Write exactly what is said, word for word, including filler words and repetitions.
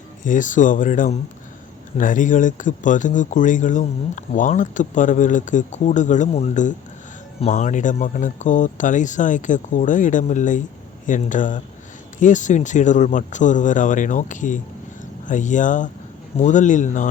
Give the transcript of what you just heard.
இயேசு அவரிடம், நரிகளுக்குப் பதுங்கு குழிகளும் வானத்துப் பறவைகளுக்குக் கூடுகளும் உண்டு. மானிட மகனுக்கோ தலை சாய்க்கக்கூட இடமில்லை என்றார். இயேசுவின் சீடருள் மற்றொருவர் அவரை நோக்கி, ஐயா, முதலில் நான்.